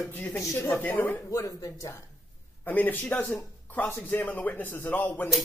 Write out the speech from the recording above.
Do you think you should look into it? Would have been done. I mean, if she doesn't cross-examine the witnesses at all when they